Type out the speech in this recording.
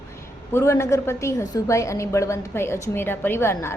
પૂર્વ નગરપતિ હસુભાઈ અને બળવંતભાઈ અજમેરા પરિવારના.